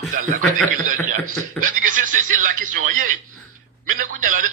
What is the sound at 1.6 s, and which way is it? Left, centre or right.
Speech, right.